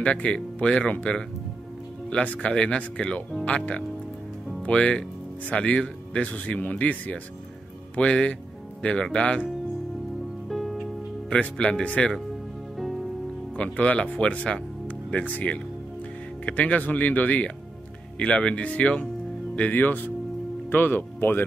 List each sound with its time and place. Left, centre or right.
0.0 s speech: left
2.0 s speech: left
10.5 s music: centre
11.2 s speech: centre
12.7 s music: centre
13.6 s speech: left